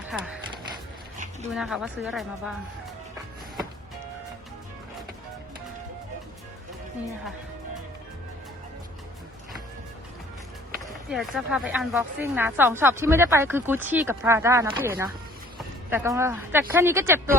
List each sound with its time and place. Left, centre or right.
0.1 s speech: centre
0.5 s mechanisms: centre
1.5 s a woman's voice: centre
11.1 s a woman's voice: centre